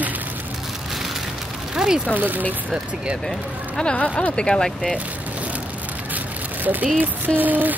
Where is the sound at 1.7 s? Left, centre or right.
Centre.